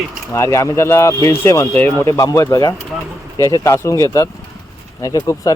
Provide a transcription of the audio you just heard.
मार्गे आम्ही त्याला बिलसे म्हणतो. हे मोठे बांबू आहेत बघा, ते असे तासून घेतात आणि असे खूप सारे.